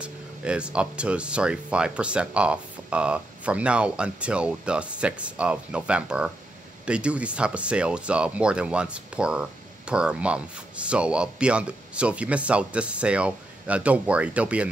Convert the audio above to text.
is up to 35% off from now until the 6th of November. They do these type of sales more than once per month. So if you miss out this sale, don't worry, there'll be